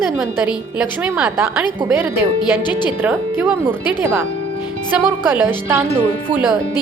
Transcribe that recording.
धन्वंतरी, लक्ष्मी माता आणि कुबेरदेव यांचे चित्र किंवा मूर्ती ठेवा. समोर कलश, तांदूळ, फुलं.